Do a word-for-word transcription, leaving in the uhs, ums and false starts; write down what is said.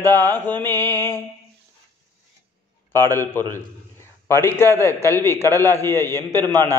தாகுமே. பாடல் பொருள்: படிக்காத கல்வி கடலாகிய எம்பெருமானார்.